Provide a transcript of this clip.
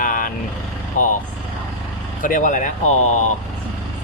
าร ออก เขาเรียกว่าอะไรนะ ออก